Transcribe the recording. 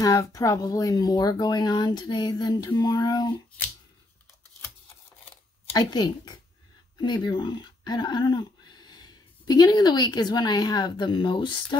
Have probably more going on today than tomorrow. I think. I may be wrong. I don't know. Beginning of the week is when I have the most stuff.